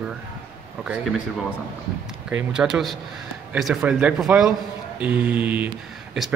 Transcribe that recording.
Así que me sirve bastante. Ok, muchachos, este fue el deck profile y espero.